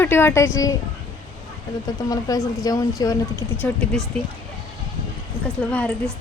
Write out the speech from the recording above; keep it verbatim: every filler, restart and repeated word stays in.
छोटी वाटायची. आता तर तुम्हाला कळेल तिच्या उंचीवरनं ती किती छोटी दिसती, कसलं भारी दिसते.